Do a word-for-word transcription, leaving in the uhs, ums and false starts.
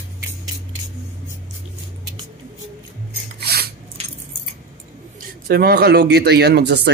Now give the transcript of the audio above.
So yung mga kalugit, ayan, magsa-start.